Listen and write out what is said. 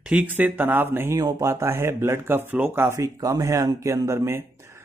ठीक से तनाव नहीं हो पाता है, ब्लड का फ्लो काफी कम है अंग के अंदर में।